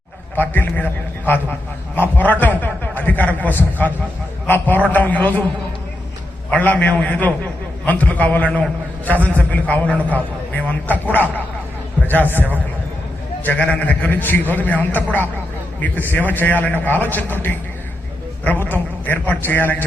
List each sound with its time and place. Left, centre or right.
0.3 s a man's voice: left
6.5 s a man's voice: left
13.4 s a man's voice: left